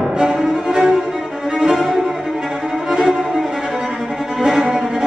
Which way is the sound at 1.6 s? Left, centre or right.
Centre.